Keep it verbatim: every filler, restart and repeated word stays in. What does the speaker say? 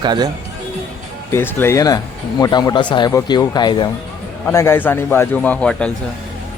ખાજે, test લઈએ ને, મોટા મોટા સાહેબો કેવું ખાય છે એમ. અને ગાઈસ, આની બાજુમાં હોટલ છે.